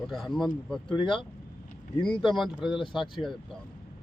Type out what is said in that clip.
ఒక హనుమంత్ భక్తుడిగా ఇంతమంది ప్రజల సాక్షిగా చెప్తా ఉన్నాను.